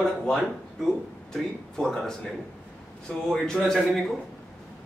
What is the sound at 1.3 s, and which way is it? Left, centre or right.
Speech, centre.